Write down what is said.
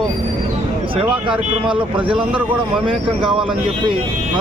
సేవా కార్యక్రమాల్లో ప్రజలందరూ కూడా మమేకం కావాలని చెప్పి.